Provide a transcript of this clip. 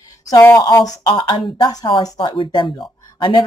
So and that's how I start with them lot. I never